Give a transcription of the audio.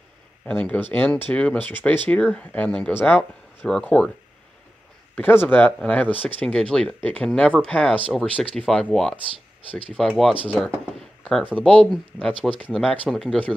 and then goes into Mr. Space Heater, and then goes out through our cord. Because of that, and I have the 16 gauge lead, it can never pass over 65 watts. 65 watts is our current for the bulb. That's what's the maximum that can go through.